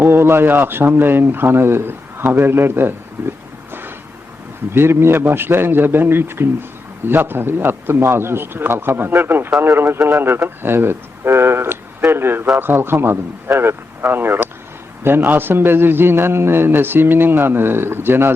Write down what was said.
O olayı akşamleyin hani haberlerde vermeye başlayınca ben 3 gün yattım, mazüstü kalkamadım. Hüzünlendirdim sanıyorum, hüzünlendirdim. Evet. Belli zaten. Kalkamadım. Evet, anlıyorum. Ben Asım Bezirci ile Nesimi'nin hani cenaze.